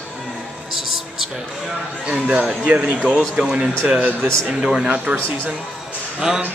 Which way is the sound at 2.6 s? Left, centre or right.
Right.